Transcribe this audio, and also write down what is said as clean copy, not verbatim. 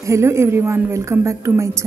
Hello everyone, welcome back to my channel.